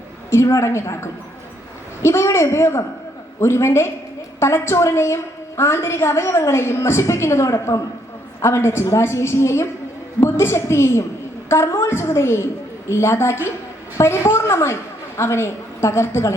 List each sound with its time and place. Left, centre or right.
0.3 s a woman's voice: left